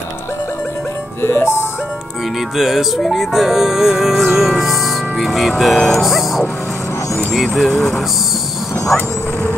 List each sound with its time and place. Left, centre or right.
1.2 s music: left
2.5 s music: centre
7.5 s music: centre